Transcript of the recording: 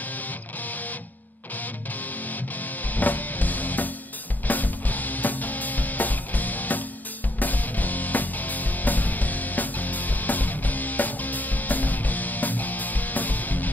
(no speech)